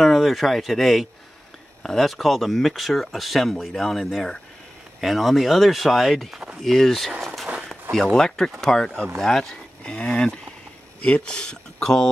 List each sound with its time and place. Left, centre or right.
0.0 s speech: centre
8.7 s speech: centre
9.8 s speech: centre